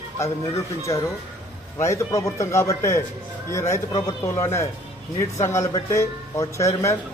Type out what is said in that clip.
అవి నిరూపించారు. రైతు ప్రభుత్వం కాబట్టి ఈ రైతు ప్రభుత్వంలోనే నీటి సంఘాలు పెట్టి ఒక చైర్మన్.